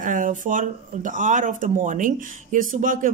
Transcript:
For the hour of the morning, ये सुबह के।